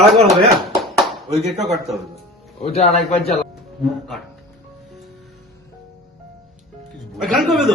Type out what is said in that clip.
আরেকবার হবে, হ্যাঁ। ওই কেকটাও কাটতে হবে। ওইটা আর একবার জ্বালা। কাট। গান করবে তো?